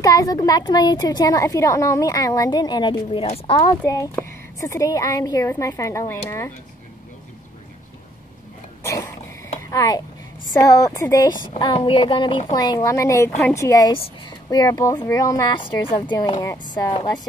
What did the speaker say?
Guys, welcome back to my YouTube channel. If you don't know me, I'm London and I do videos all day. So today I'm here with my friend Elena. Alright, so today we are going to be playing Lemonade Crunchy Ice. We are both real masters of doing it, so let's